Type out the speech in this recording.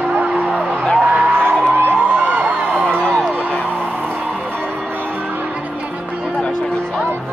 I've never heard of Tammy. I know this much animal. It's actually a good song.